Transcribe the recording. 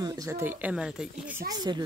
La taille M à la taille XXL.